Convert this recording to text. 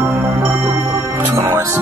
Which one do I